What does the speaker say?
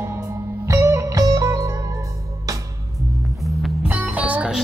As caixas.